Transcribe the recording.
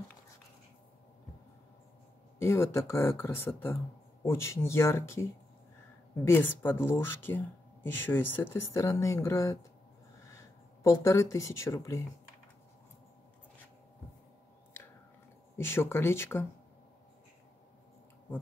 И вот такая красота. Очень яркий, без подложки. Еще и с этой стороны играет. 1500 рублей. Еще колечко. Вот.